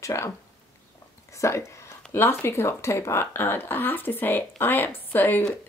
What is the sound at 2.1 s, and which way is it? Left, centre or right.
Speech, left.